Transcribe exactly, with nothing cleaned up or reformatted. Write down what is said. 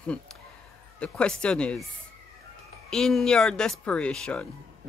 The question is, in your desperation,